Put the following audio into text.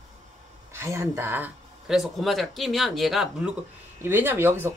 봐야 한다. 그래서 고마지가 끼면 얘가 물고, 왜냐면 여기서.